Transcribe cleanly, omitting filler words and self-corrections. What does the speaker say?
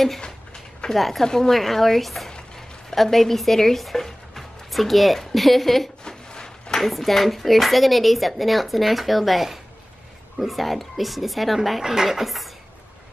We got a couple more hours of babysitters to get this done. We were still gonna do something else in Asheville, but we said we should just head on back and get this.